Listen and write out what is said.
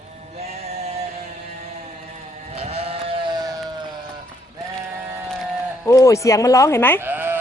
โอ้ยเสียงมันร้องเห็นไหม